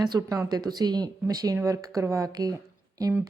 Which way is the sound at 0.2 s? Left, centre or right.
Right.